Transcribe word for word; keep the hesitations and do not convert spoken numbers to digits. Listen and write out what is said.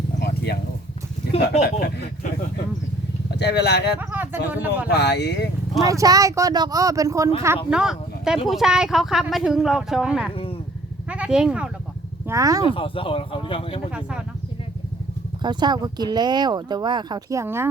หอเที่ยงลูก ใช้เวลาแค่สองชั่วโมงกว่าเอง ไม่ใช่ก็ดอกอ้อเป็นคนขับเนาะแต่ผู้ชายเขาขับไม่ถึงหรอกช่องน่ะ จริง ข้าวหรอบอก ยัง ข่าวเศร้าเขาเรื่อง กินข้าวเช้าเนาะ ข้าวเช้าก็กินแล้ว แต่ว่าข้าวเที่ยงยัง